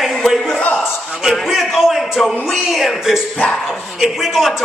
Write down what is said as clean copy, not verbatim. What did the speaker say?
Way with us. If we're going to win this battle, if we're going to